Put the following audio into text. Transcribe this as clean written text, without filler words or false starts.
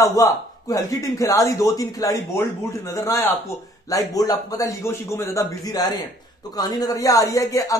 हुआ, कोई हल्की टीम खिला दी, 2-3 खिलाड़ी बोल्ड बूल्ट नजर ना आए आपको, लाइक बोल्ड आपको पता है लीगो शीगो में ज्यादा बिजी रह रहे हैं, तो कहानी नजर यह आ रही है कि।